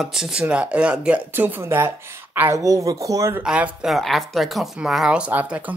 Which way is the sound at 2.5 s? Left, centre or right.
Right.